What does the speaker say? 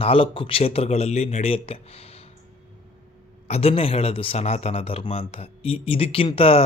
4 ಕ್ಷೇತ್ರಗಳಲ್ಲಿ ನಡೆಯುತ್ತೆ. ಅದನ್ನೇ ಹೇಳೋದು ಸನಾತನ ಧರ್ಮ ಅಂತ. ಇದಕ್ಕಿಂತ.